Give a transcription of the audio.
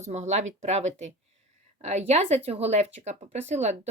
Змогла відправити. Я за цього левчика попросила.